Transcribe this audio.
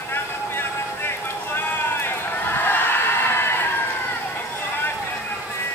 Salamat, PRRD! Mabuhay! Mabuhay, PRRD!